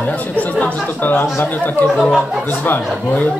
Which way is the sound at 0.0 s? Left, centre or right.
Left.